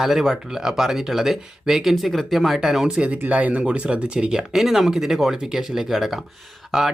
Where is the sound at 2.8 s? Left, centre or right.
Centre.